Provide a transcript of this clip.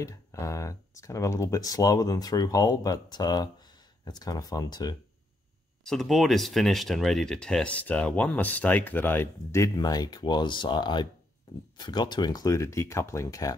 It's kind of a little bit slower than through hole, but it's kind of fun too. So the board is finished and ready to test. One mistake that I did make was I forgot to include a decoupling cap.